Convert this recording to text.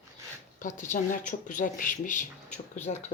Patlıcanlar çok güzel pişmiş. Çok güzel.